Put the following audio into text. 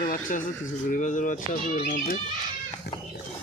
বাচ্চা আছে, কিছু গরিবাজের বাচ্চা আছে এর মধ্যে।